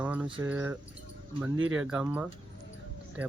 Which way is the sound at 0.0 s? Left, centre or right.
Centre.